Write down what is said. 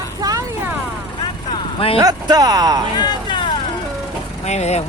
ไม่ Nata! ไม่เลย.